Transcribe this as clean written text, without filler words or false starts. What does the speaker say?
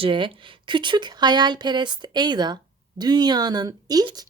Küçük hayalperest Ada dünyanın ilk